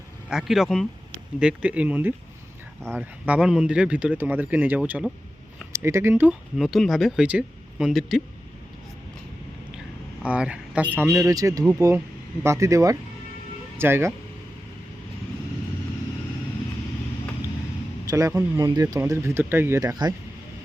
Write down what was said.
একই রকম দেখতে এই মন্দির। আর বাবার মন্দিরের ভিতরে তোমাদেরকে নিয়ে যাবো, চলো। এটা কিন্তু নতুনভাবে হয়েছে মন্দিরটি। আর তার সামনে রয়েছে ধূপ ও বাতি দেওয়ার জায়গা। চলো এখন মন্দিরে তোমাদের ভিতরটা গিয়ে দেখায়।